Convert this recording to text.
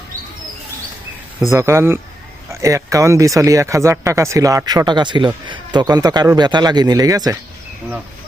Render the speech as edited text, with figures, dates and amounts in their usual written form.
যখন এক কাউন বিচলি 1000 টাকা ছিল, 800 টাকা ছিল, তখন তো কারোর ব্যথা লাগেনি, লেগেছে? না।